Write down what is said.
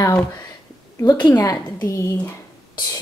Now, looking at the